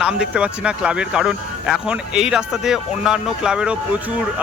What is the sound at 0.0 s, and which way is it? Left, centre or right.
Speech, centre.